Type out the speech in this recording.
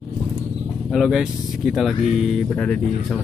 Halo guys, kita lagi berada di salah